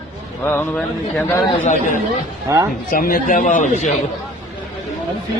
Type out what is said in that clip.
Ha, onu ben kendi aranızda arkadaşlar. Ha? Samimiyetliğe bağlı bir şey bu.